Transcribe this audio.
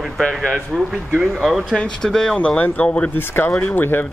Repair, guys. We'll be doing oil change today on the Land Rover Discovery. We have